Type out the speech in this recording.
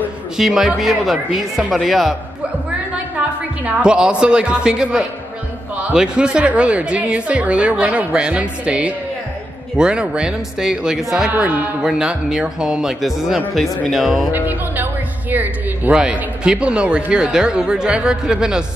He might be able to beat somebody up. We're like not freaking out. But also, like, think of it. Really like, who said it earlier? Didn't you say earlier we're in a random state? We're in a random state. Like, it's not like we're not near home. Like, this isn't a place we know. And people know we're here, dude. Right. People know we're here. Their Uber driver could have been a